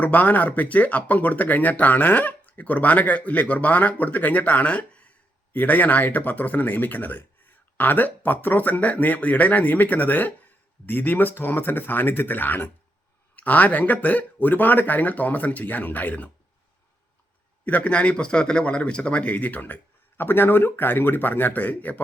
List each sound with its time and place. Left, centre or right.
0.0 s speech: left
17.7 s speech: centre